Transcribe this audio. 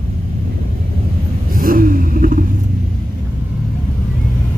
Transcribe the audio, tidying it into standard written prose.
(no speech)